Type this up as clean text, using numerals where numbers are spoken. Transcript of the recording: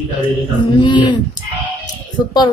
Super.